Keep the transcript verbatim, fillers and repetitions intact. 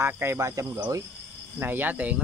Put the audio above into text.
Ba cây ba trăm rưỡi. Này giá tiền.